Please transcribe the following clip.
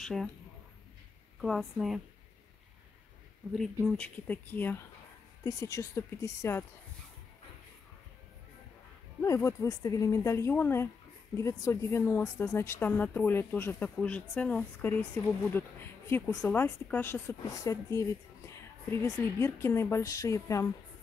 Классные вреднючки такие. 1150. Ну и вот выставили медальоны 990. Значит, там на тролле тоже такую же цену, скорее всего, будут. Фикус эластика 659. Привезли биркины большие, прям.